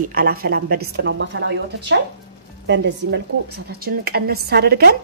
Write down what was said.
አላፈላም፣ በድስት ነው ማፈላው የወተት ሻይ። በእንደዚህ መልኩ እሳታችንን ቀነስ አድርገን።